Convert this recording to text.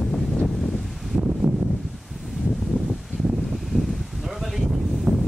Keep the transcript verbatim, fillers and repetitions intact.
Normally, if you